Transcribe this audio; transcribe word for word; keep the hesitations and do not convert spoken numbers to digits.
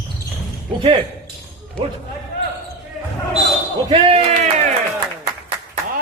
오케이. 옳지. 오케이.